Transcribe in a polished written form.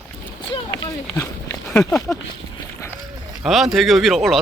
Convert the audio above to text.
치워라 빨리. 광안대교 위로 올라.